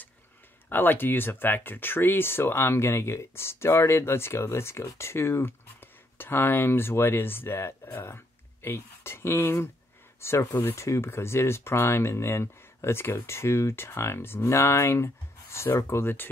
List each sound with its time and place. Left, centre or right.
0.7 s speech: left